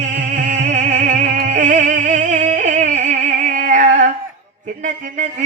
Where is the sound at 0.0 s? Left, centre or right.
Right.